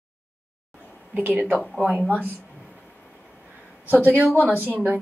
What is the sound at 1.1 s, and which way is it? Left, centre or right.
Speech, right.